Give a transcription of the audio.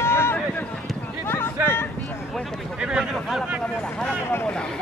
Jala con la bola, jala con la bola.